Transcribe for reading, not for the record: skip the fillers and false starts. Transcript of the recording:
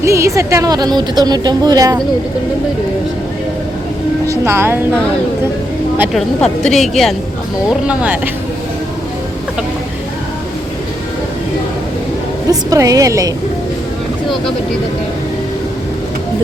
നീ ഈ സെറ്റാണ് പറഞ്ഞത് 199 രൂപ. 199 രൂപ. പക്ഷെ നാലെണ്ണം നമുക്ക് മറ്റോടൊന്ന് 10 രൂപയ്ക്ക് 100 എണ്ണം വരാം. ഇത് സ്പ്രേ അല്ലേ? അടിച്ചു നോക്കാൻ പറ്റും ഇതൊക്കെ. ഇത്.